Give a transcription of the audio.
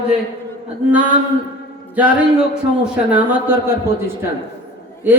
যে নাম যারই হোক সমস্যা না, আমার দরকার প্রতিষ্ঠান।